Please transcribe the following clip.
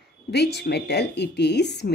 Which metal it is?